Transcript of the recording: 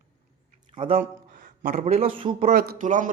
அதான் மற்றபடியெல்லாம் சூப்பராக இருக்குது. துலாம்.